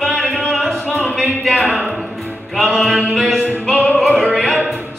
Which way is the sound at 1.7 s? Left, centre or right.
Right.